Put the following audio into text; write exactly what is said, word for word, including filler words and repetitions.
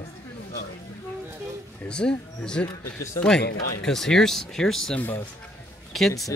Oh. Is it? Is it? It just says Wait, because here's here's Simba, Kid Simba.